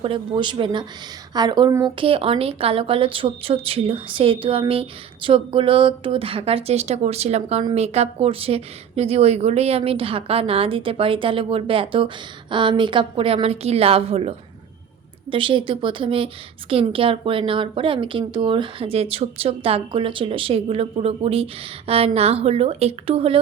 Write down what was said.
করে বসবে না। আর ওর মুখে অনেক কালো কালো ছোপ ছোপ ছিল, সেহেতু আমি ছোপগুলো একটু ঢাকার চেষ্টা করছিলাম, কারণ মেকআপ করছে, যদি ওইগুলোই আমি ঢাকা না দিতে পারি তাহলে বলবে এত মেকআপ করে আমার কী লাভ হলো। তো সেহেতু প্রথমে স্কিন কেয়ার করে নেওয়ার পরে আমি কিন্তু ওর যে ছোপ ছোপ দাগগুলো ছিল সেগুলো পুরোপুরি না হলেও একটু হলেও।